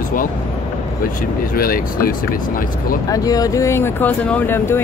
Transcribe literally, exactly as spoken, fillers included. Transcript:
As well, which is really exclusive. It's a nice colour. And you're doing, because the moment I'm doing.